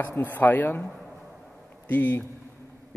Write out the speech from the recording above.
Feiern, die